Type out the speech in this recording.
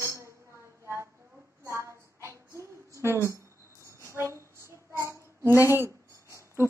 Yadav, class LKG. नहीं।